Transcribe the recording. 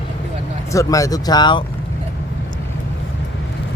สดใหม่ทุกเช้า